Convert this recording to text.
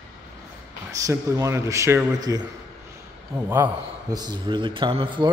I simply wanted to share with you, oh wow, this is really common floor.